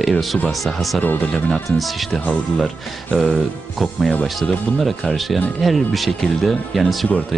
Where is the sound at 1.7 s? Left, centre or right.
Centre.